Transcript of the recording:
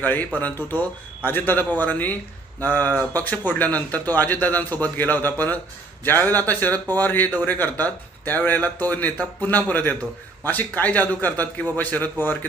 काळी, परंतु तो अजितदादा पवारांनी पक्ष फोडल्यानंतर तो अजितदादांसोबत गेला होता. पण ज्यावेळेला आता शरद पवार हे दौरे करतात, त्यावेळेला तो नेता पुन्हा परत येतो. मग अशी काय जादू करतात की बाबा शरद पवार की